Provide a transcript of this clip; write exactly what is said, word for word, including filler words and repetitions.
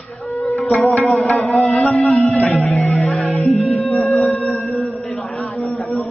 Có lắm cảnh.